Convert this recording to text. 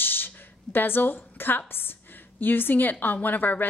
Bezel cups, using it on one of our